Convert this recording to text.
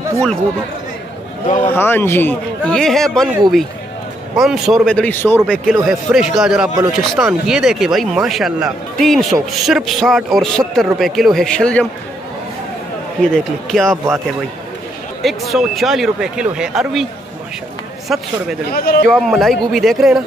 फूल गोभी, हाँ जी ये है बंद गोभी, 500 रुपये दड़ी, 100 रुपये किलो है। फ्रेश गाजर आप बलूचिस्तान, ये देखे भाई माशाल्लाह 300 सिर्फ 60 और 70 रुपये किलो है। शलजम ये देख ले, क्या बात है भाई, 140 रुपये किलो है। अरवी माशाल्लाह 700 रुपये दड़ी। जो आप मलाई गोभी देख रहे हैं ना।